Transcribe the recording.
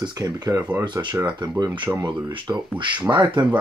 Came b'kerev haaretz asher atem boim shama l'rishto ushmartem.